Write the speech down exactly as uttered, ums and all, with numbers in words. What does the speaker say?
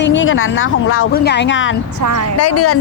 ยิ่งกว่านั้นนะของเราเพิ่งย้ายงาน ใช่ ได้เดือน